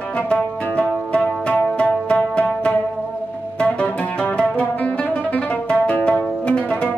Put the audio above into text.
(no speech)